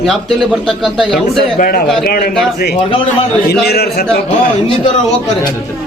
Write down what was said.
ವ್ಯಾಪ್ತಿಯಲ್ಲಿ ಬರ್ತಕ್ಕಂಥ ಯಾವುದೇ ಬೇಡ, ವರ್ಗಾವಣೆ ಮಾಡಿಸಿ. ವರ್ಗಾವಣೆ ಮಾಡ್ರಿ. ಇನ್ನಿರೋರು ಸತ್ತು ಹೋಗ್ತಾರೆ. ಇನ್ನಿತರ ಹೋಗ್ತಾರೆ.